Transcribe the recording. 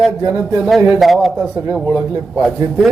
जनतेनं हे डाव आता सगळे ओळखले पाहिजे ते.